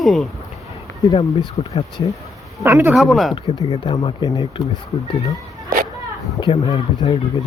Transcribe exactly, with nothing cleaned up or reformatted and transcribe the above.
ইরাম biscuit খাচ্ছে। আমি তো খাবো না। বিস্কুট খেতে খেতে আমাকে এনে একটু বিস্কুট দিল। ক্যামেরার ভিতরে ঢুকে।